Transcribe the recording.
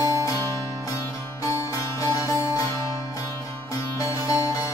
(no speech)